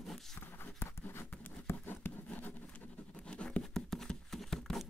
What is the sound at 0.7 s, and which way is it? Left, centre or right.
Writing, left.